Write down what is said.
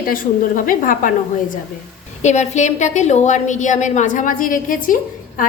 এটা সুন্দরভাবে ভাপানো হয়ে যাবে। এবার ফ্লেমটাকে লো আর মিডিয়ামের মাঝামাঝি রেখেছি। আর